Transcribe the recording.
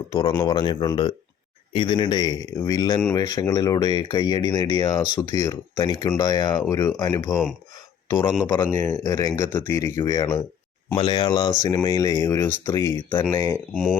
തുറന്നു പറഞ്ഞിട്ടുണ്ട്. ഇതിനിടെ വില്ലൻ വേഷങ്ങളിലൂടെ കയ്യടി നേടിയ സുധീർ തനിക്കുണ്ടായ ഒരു അനുഭവം തുറന്നു പറഞ്ഞ് രംഗത്തെത്തിയിരിക്കുകയാണ്. മലയാള സിനിമയിലെ ഒരു സ്ത്രീ തന്നെ